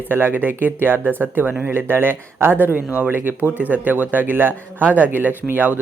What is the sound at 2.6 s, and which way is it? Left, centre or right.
Speech, right.